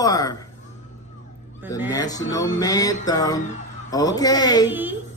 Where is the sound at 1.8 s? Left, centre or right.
Centre.